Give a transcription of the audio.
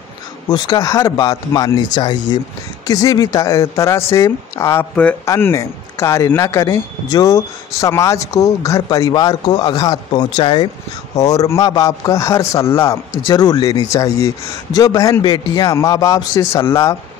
उसका हर बात माननी चाहिए। किसी भी तरह से आप अन्य कार्य न करें जो समाज को, घर परिवार को आघात पहुंचाए और माँ बाप का हर सलाह ज़रूर लेनी चाहिए। जो बहन बेटियां माँ बाप से सलाह।